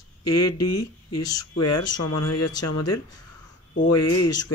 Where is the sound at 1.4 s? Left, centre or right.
Left.